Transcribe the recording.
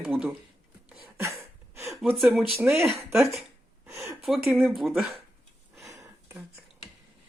Буду. Бо це мучне, так? Поки не буду. Так.